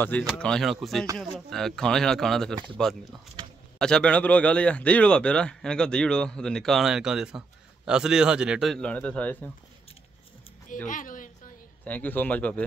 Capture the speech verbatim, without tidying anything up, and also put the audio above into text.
खाना शाना कुसी खाना शाना खाना ते फिर उसके बाद मिलना। अच्छा भैनों भ्राओ गल एह् ऐ देई ओड़ो बाबे रा इनका देई ओड़ो ते निक्का आना इनका देसां। असली असां जनरेटर लाने ते आए से। Thank you so much बाबे।